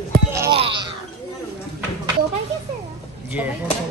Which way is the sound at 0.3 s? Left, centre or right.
Centre.